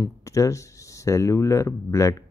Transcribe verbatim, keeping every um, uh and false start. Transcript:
Intercellular blood.